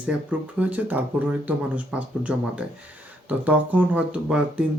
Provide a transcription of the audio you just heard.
Approved হয়েছে, তারপর হয়তো মানুষ পাসপোর্ট জমা দেয়। তো তখন হয়তো বা 3